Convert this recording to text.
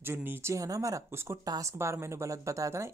जो नीचे है ना हमारा, उसको टास्क बार मैंने गलत बताया था ना।